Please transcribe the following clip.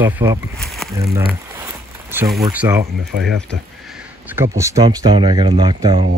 Stuff up and so it works out. And if I have to, there's a couple stumps down there I gotta knock down.